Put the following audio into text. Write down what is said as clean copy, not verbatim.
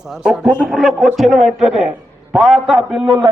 ఒక కుదుపులోకి వచ్చిన వెంటనే పాత బిల్లులు.